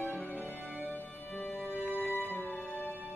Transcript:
(no speech)